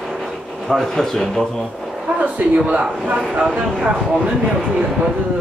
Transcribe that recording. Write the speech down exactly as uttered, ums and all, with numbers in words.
他喝水很多是吗？他的水有了，他呃，但看我们没有注意很多，就是。